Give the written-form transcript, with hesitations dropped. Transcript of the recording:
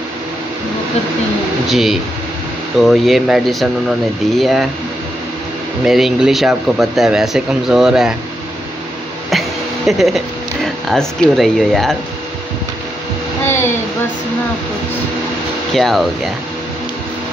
वो करती हैं। जी, तो ये मेडिसिन उन्होंने दी है। मेरी इंग्लिश आपको पता है वैसे कमज़ोर है। हंस क्यों रही हो यार? बस ना कुछ। क्या हो गया?